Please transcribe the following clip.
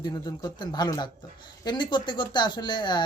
বিনোদন করতেন, ভালো লাগতো। এমনি করতে করতে আসলে।